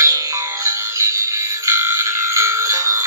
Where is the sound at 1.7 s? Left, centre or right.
Right.